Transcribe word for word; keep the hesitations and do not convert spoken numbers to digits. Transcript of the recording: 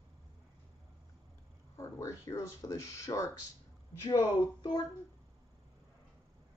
Hardware Heroes for the Sharks, Joe Thornton.